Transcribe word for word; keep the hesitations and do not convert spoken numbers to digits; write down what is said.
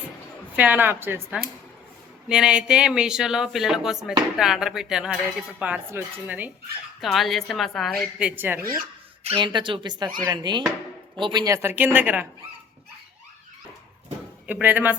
Fan of చేస్తా. నేనైతే మీషోలో పిల్లల కోసం అయితే ఒకటి ఆర్డర్ పెట్టాను. అదైతే ఇప్పుడు పార్సిల్ వచ్చిందని కాల్ చేస్తే మా సార్ అయితే తెచ్చారు. ఏంటో చూపిస్తా చూడండి. ఓపెన్ చేస్తారు కింద దగ్గర. ఇప్పుడైతే మా.